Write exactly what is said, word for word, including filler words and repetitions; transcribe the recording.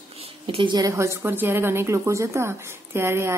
એટલે જ્યારે હજ પર જ્યારે અનેક લોકો જતા ત્યારે આ.